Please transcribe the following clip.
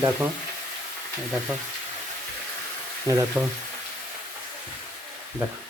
দেখো, এই দেখো, এই দেখো, দেখো।